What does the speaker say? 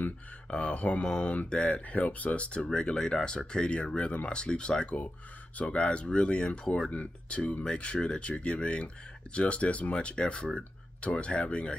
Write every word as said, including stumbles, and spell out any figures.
Uh, hormone that helps us to regulate our circadian rhythm, our sleep cycle. So guys, really important to make sure that you're giving just as much effort towards having a